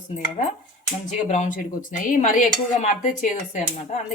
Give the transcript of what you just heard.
వస్తుంది కదా, మంచిగా బ్రౌన్ షేడ్కి వచ్చినాయి. మరీ ఎక్కువగా మాడితే చేదు వస్తాయి అనమాట. అందుకే.